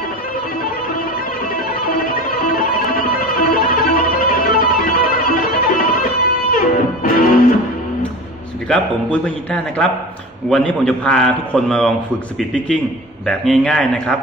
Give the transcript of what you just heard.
สวัสดีครับผมปุ้ยเพื่อนกีตาร์นะครับ วันนี้ผมจะพาทุกคนมาลองฝึก speed picking แบบง่ายๆนะครับ